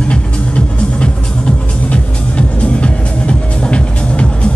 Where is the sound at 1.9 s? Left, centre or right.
Left.